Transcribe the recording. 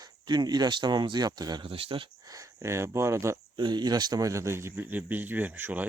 Dün ilaçlamamızı yaptık arkadaşlar. Bu arada ilaçlamayla da ilgili bilgi vermiş olayım.